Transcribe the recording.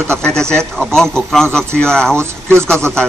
A fedezet a bankok tranzakciójához közgazdasági.